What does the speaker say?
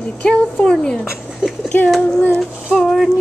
California. California.